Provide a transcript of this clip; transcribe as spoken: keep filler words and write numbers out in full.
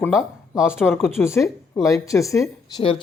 Last వరకు చూసి like చేసి షేర్.